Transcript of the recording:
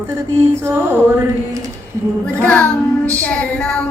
ती चोरली. बुद्धं शरणं.